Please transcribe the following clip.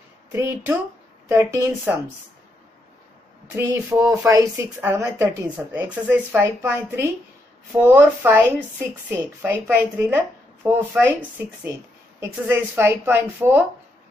3 to 13 sums. 3, 4, 5, 6 அது மாதிரி 13 sums. Exercise 5.3, 4, 5, 6, 8. 5.3ல 4, 5, 6, 8. Exercise 5.4.